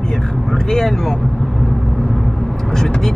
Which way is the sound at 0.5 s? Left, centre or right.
Centre.